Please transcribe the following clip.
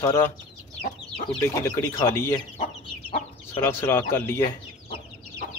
सारा खुडे की लकड़ी खा ली है, सारा सुराख कर लिया है।